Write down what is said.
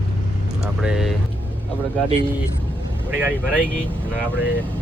આપણે ગાડી, આપણી ગાડી ભરાઈ ગઈ અને આપણે.